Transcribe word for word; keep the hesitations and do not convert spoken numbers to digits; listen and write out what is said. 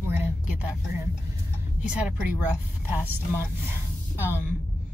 We're gonna get that for him. He's had a pretty rough past month. Um,